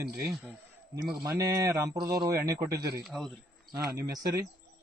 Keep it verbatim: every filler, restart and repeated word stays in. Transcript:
ಏನ್ರಿ, ನಿಮಗ್ ಮೊನ್ನೆ ರಾಂಪುರದವರು ಎಣ್ಣೆ ಕೊಟ್ಟಿದ್ದೀರಿ? ಹೌದ್ರಿ. ಹಾ, ನಿಮ್ ಹೆಸರಿ?